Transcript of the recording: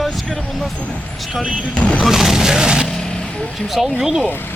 Çıkarıp ondan sonra çıkar gidelim. Kimse almıyor oğlum.